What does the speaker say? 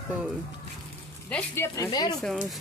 Foi. Desde dia primeiro? Aqui são os